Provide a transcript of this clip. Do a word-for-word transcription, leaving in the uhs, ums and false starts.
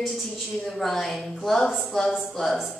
To teach you the rhyme, gloves, gloves, gloves.